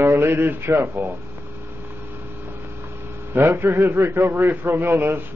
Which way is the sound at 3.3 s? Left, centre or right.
Right.